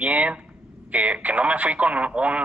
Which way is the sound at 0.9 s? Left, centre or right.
Right.